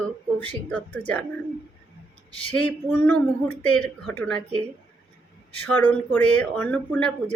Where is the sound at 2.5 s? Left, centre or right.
Centre.